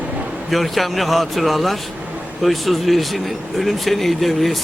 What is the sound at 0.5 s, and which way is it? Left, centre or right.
Speech, centre.